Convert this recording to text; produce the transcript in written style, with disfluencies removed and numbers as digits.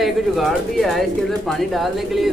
एक जुगाड़ भी है इसके अंदर पानी डालने के लिए।